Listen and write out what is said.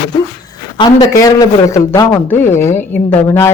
அந்த கேரளபுரத்தில் தான் வந்து இந்த